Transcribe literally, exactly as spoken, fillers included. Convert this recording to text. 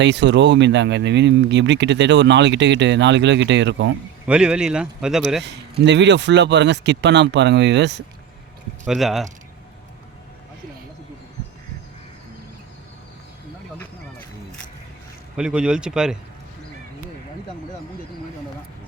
Size ஒரு ரோகு மீன் தாங்க. இந்த மீன் எப்படி கிட்டத்தட்ட ஒரு நாலு கிட்ட கிட்ட நாலு கிலோ கிட்ட இருக்கும். வலி வலி இல்லை வருதா பாரு. இந்த வீடியோ ஃபுல்லாக பாருங்கள், ஸ்கிப் பண்ணாமல் பாருங்கள் வியூவர்ஸ். வருதா? வலி கொஞ்சம் வலிச்சு பாரு. வலி தாங்க முடியாது, மூஞ்சி எடுத்து முன்னாடி வந்தால் தான்.